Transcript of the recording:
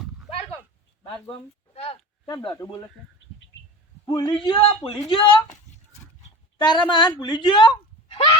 બાર ગામ. બાર ગામ? હા. કેમ દોઢું બોલે છે? ભૂલી ગયો, ભૂલી ગયો, તારા મહાન ભૂલી ગયો.